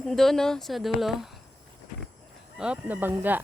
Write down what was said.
Doon oh, sa dulo. Up, nabangga.